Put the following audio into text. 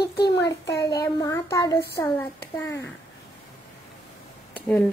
ಪ್ರೀತಿ ಮಾಡ್ತಾಳೆ, ಮಾತಾಡಿಸಲ್ಲ.